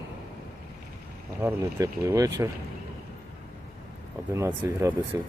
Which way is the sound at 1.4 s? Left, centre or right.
Centre.